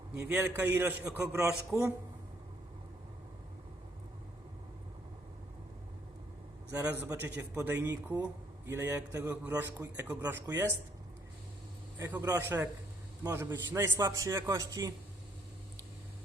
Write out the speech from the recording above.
Niewielka ilość ekogroszku. Zaraz zobaczycie w podajniku, ile jak tego ekogroszku jest. Ekogroszek może być najsłabszej jakości.